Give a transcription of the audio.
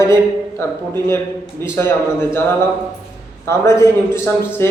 তার প্রোটিনের বিষয়ে আপনাদের জানালাম। আমরা যে নিউট্রিশন।